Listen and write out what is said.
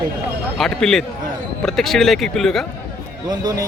आठ पिल्ले आहेत. प्रत्येक शेळीला एक एक पिल्लू आहे का? दोन दोन.